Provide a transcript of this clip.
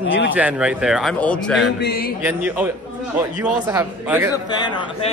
New gen right there. I'm old gen. Newbie. Yeah, new. Oh, well, you also have. This is a fan.